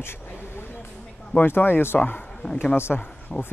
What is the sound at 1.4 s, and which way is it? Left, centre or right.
Speech, left.